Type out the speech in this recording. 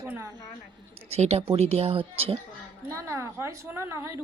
সেইটা পরিয়ে দেওয়া হচ্ছে। না না, হয় সোনা না হয়।